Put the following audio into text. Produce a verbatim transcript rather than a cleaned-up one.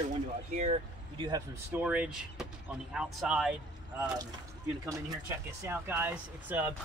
Window out here. You do have some storage on the outside. Um, you're gonna come in here, check this out, guys. It's uh,